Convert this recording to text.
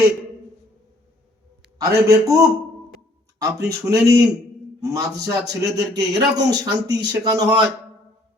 আরে বেকুব, আপনি শুনে নিন, মাদ্রাসার ছেলেদেরকে এরকম শান্তি শেখানো হয়।